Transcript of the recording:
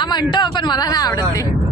हा म्हणतो, पण मला नाही आवडत ते.